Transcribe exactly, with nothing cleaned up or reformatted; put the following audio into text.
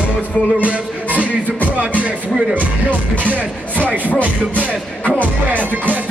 Full of reps, cities and projects with a young cadets, slice from the best, come fast, the quest.